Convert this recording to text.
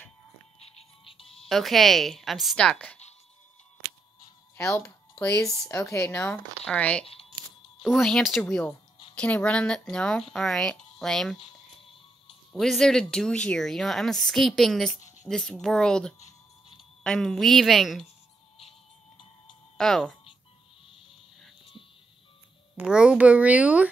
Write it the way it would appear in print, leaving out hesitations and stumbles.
Okay, I'm stuck. Help, please. Okay, no. Alright. Ooh, a hamster wheel. Can I run on the... No? Alright. Lame. What is there to do here? You know, I'm escaping this world. I'm leaving. Oh. Robaroo?